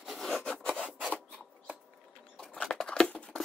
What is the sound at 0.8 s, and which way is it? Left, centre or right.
Scissors, centre.